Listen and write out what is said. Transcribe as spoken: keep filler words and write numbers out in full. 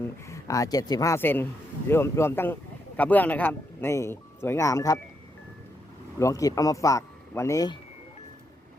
อ่าเจ็ดสิบห้าเซนรวมรวมตั้งกระเบื้องนะครับ นี่สวยงามครับ หลวงกิจเอามาฝากวันนี้